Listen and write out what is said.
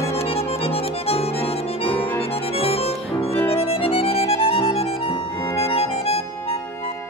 (no speech)